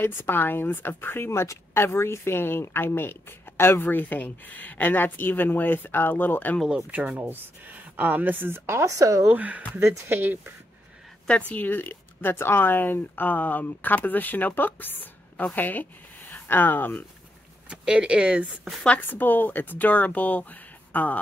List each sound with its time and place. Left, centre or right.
0.0 s speech: left
6.7 s speech: right
8.9 s speech: right
9.3 s speech: right
9.8 s speech: right
11.2 s speech: centre
11.5 s speech: left
17.6 s speech: centre
18.9 s speech: left